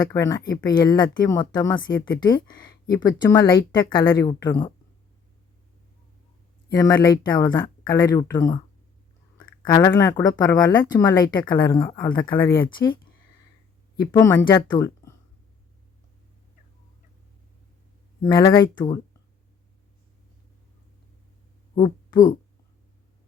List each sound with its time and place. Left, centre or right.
0.1 s speech: centre
6.7 s speech: centre
9.6 s speech: centre
14.1 s speech: centre
18.2 s speech: centre
21.8 s speech: centre